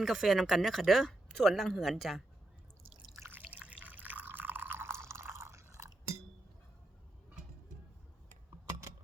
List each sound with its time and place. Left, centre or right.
0.0 s speech: centre
3.2 s drip: right
3.4 s drip: centre; by 5.8 s right